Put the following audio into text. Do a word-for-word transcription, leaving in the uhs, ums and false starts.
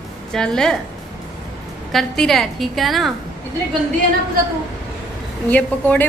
चल करती रह, ठीक है ना। इतनी गंदी है ना पूजा तू। ये पकोड़े।